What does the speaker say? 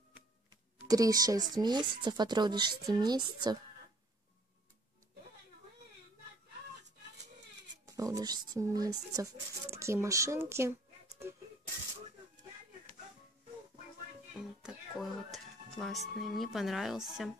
3-6 месяцев, от 3 до 6 месяцев. 3 до 6 месяцев. Такие машинки. Вот такой вот классный. Мне понравился.